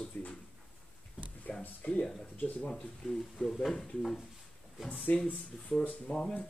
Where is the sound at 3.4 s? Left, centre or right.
Centre.